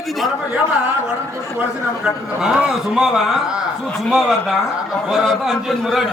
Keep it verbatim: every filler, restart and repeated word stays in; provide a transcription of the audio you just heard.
உடம்பு ஏமா உடம்பு கொடுத்து உடச்சு நம்ம கட்டணும். ஆ, சும்மாவா? சு- சும்மா வருதான் ஒரு அர்த்தம் அஞ்சு அஞ்சு முறை.